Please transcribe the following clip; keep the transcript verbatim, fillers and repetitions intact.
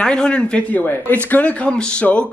nine hundred fifty away. It's gonna come so